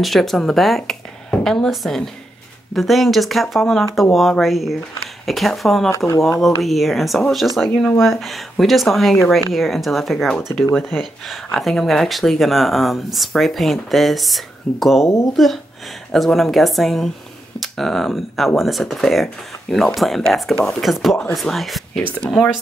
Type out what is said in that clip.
Strips on the back. And listen, the thing just kept falling off the wall right here. It kept falling off the wall over here. And so I was just like, you know what? We just gonna hang it right here until I figure out what to do with it. I think I'm actually gonna spray paint this gold, is what I'm guessing. I won this at the fair, you know, playing basketball because ball is life. Here's some more.